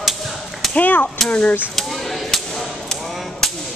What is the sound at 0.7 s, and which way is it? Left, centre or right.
Speech, left.